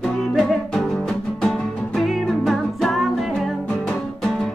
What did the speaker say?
Baby, baby, my darling.